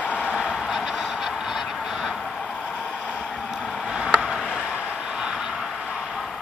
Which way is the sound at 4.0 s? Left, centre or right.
Centre.